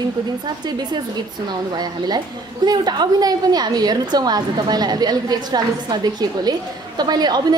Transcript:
दिनको दिन साँच्चै विशेष गीत सुनाउनु भयो हामीलाई। कुनै एउटा अभिनय पनि हामी हेर्छौँ आज तपाईँलाई अलिकति एक्स्ट्रा लुक्समा देखिएकोले तपाईँले अभिनय।